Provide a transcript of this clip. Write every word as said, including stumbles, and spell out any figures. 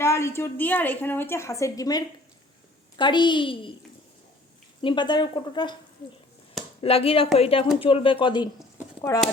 ডাল ইঁচড় দিয়ে, আর এখানে হচ্ছে হাঁসের ডিমের কারি। নিম পাতার কোটোটা লাগিয়ে রাখো, এটা এখন চলবে কদিন করা।